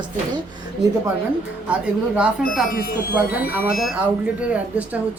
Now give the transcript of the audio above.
থেকে নিতে পারবেন। আর এগুলো rough and tough use করতে পারবেন। আমাদের আউটলেটের অ্যাড্রেসটা হচ্ছে।